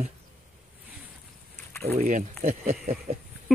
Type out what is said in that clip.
Are we in?